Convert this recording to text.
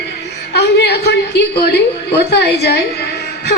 আমি এখন কি করি, কোথায় যাই?